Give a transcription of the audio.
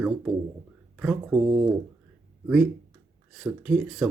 หลวงปู่ พระครู วิสุทธิส